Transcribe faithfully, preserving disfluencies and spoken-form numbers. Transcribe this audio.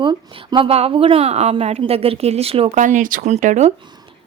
మా బాబు కూడా ఆ మేడం దగ్గరికి వెళ్ళి శ్లోకాలు నేర్చుకుంటాడు.